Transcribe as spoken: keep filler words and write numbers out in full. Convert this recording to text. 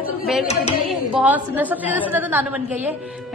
मेरे इतनी बहुत सुंदर, सबसे ज्यादा सुंदर तो नानू बन गई है।